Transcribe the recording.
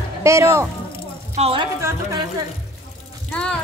Pero ahora que te va a tocar hacer. No.